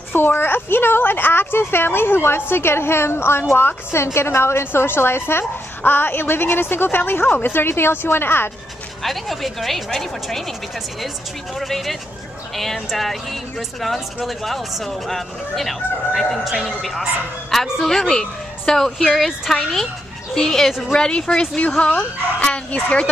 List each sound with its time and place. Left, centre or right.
0.1 s a woman's voice: left
9.0 s speech: centre
11.6 s a woman's voice: centre; by 22.8 s left